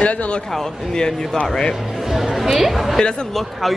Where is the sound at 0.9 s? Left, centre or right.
Left.